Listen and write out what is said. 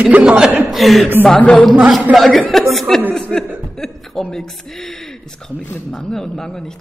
Genau. Manga und nicht Manga. Und Comics. Comics. Ist Comic nicht Manga und Manga nicht